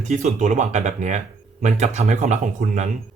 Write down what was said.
ที่ส่วนตัวระหว่างกันแบบนี้มันกลับทำให้ความรักของคุณนั้น